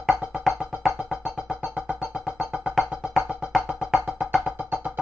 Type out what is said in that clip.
(no speech)